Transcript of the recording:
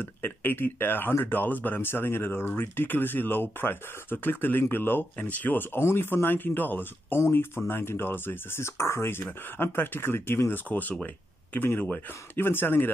it at $100, but I'm selling it at a ridiculously low price. So click the link below and it's yours, only for $19. Only for $19. This is crazy, man. I'm practically giving this course away. Giving it away. Even selling it.